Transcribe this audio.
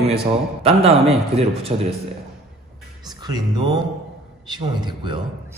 이용해서 딴 다음에 그대로 붙여드렸어요. 스크린도 시공이 됐고요.